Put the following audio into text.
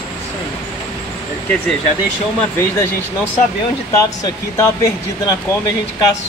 Isso aí. Quer dizer, já deixou uma vez da gente não saber onde tava isso aqui, tava perdido na Kombi, a gente caçou.